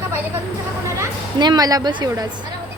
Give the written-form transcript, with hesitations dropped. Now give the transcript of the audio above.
नाही, मला बस एवढाच.